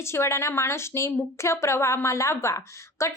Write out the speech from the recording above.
છેવાડાના માણસને મુખ્ય પ્રવાહમાં લાવવા.